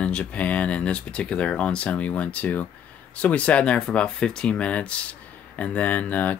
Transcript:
In Japan, and this particular onsen we went to. So we sat in there for about 15 minutes, and then